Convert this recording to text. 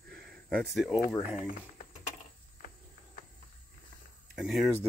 That's the overhang. And here's the